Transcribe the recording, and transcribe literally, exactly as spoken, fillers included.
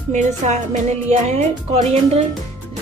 मेरे साथ मैंने लिया है कोरिएंडर।